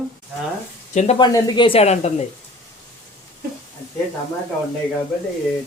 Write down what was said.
చింతపండు ఎందుకు వేసాడు అంటుంది. అంటే టమాటా ఉన్నాయి కాబట్టి.